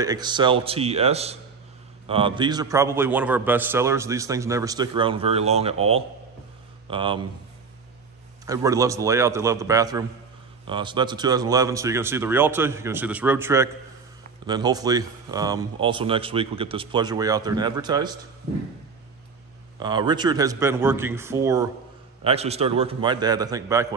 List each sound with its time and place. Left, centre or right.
0.0 s a man's voice: centre
8.5 s a man's voice: centre
19.8 s a man's voice: centre